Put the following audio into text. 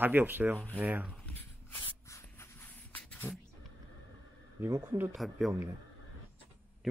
답이 없어요. 에휴. 응? 리모컨도 답이 없네.